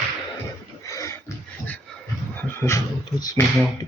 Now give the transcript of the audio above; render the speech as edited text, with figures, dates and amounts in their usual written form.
Що тут сміяв?